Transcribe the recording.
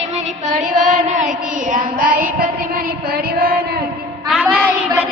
मनी पडी व नळकी, आंबाई पत्री मनी पडी व नळकी, आंबाई.